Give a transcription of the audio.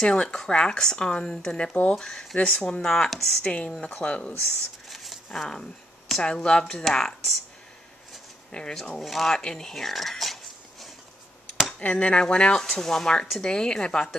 Sealant cracks on the nipple. This will not stain the clothes. So I loved that. There's a lot in here. And then I went out to Walmart today and I bought the